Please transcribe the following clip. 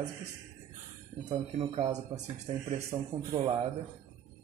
Então aqui no caso o paciente está em pressão controlada.